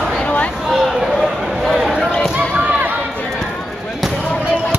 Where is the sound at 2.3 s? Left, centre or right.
Right.